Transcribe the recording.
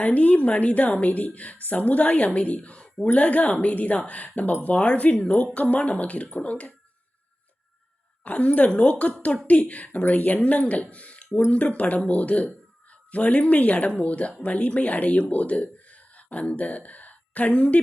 தனி மனித அமைதி, சமுதாய அமைதி, உலக அமைதி தான் நம்ம வாழ்வின் நோக்கமாக நமக்கு இருக்கணுங்க. அந்த நோக்கத்தொட்டி நம்மளோட எண்ணங்கள் ஒன்றுபடும் போது, வலிமை அடையும் போது அந்த கண்டிப்பாக.